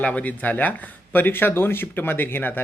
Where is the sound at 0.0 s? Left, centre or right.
Left.